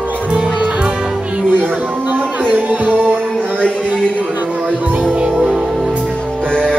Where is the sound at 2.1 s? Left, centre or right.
Right.